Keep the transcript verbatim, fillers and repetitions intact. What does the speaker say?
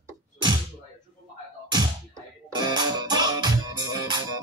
所以这个时候呢，也是说发到。